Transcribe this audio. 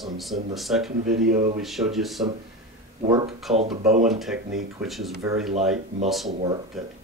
In the second video, we showed you some work called the Bowen technique, which is very light muscle work that